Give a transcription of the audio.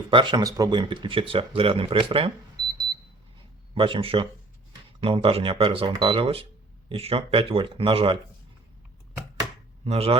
Вперше ми спробуємо підключитися зарядним пристроєм. Бачимо, що навантаження перезавантажилось. І що 5 вольт. На жаль. На жаль.